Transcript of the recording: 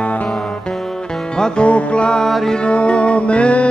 Μα το κλαρινό.